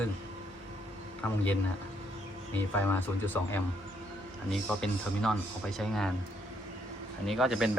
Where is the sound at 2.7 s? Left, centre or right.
Centre.